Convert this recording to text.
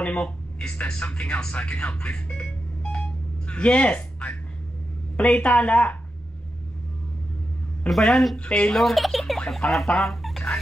Mo. Is there something else I can help with? Yes! Play Tala. Ano ba yan? Taylor? Tanga-tanga.